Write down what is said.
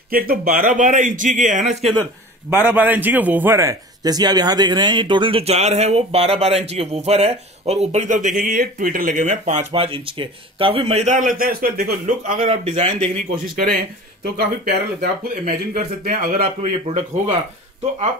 कि एक तो 12-12 इंची के है ना, इसके अंदर 12-12 इंची के वूफर है। जैसे आप यहाँ देख रहे हैं, ये टोटल जो चार है वो 12-12 इंची के वूफर है और ऊपर की तरफ देखेंगे ये ट्विटर लगे हुए हैं 5-5 इंच के। काफी मजेदार लगता है इसका। देखो लुक, अगर आप डिजाइन देखने की कोशिश करें तो काफी प्यारा लगता है। आप खुद इमेजिन कर सकते हैं अगर आपको ये प्रोडक्ट होगा तो आप।